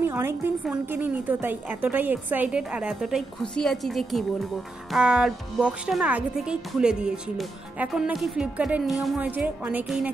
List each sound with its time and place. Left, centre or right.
0.0 s a woman's voice: centre